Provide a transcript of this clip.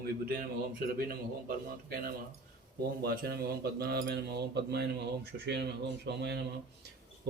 విభుతే నమః. ఓం సురభి నమః. ఓం పరమాత్మకే నమః. ఓం వాచ నమః. ఓం పద్మనాభాయ నమః. ఓం పద్మాయ నమః. ఓం శుషే నమః. ఓం సోమాయ నమః.